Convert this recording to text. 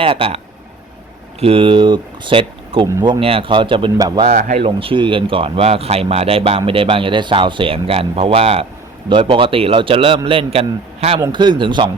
กอ่ะ คือเซตกลุ่มพวกเนี้ยเขาจะเป็นแบบว่าให้ลงชื่อกันก่อนว่าใครมาได้บ้างไม่ได้บ้างจะได้ซาวเสียงกัน เพราะว่าโดยปกติเราจะเริ่มเล่นกัน5โมงครึ่งถึง2